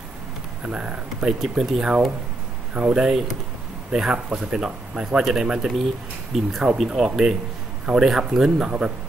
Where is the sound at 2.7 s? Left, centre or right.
Centre.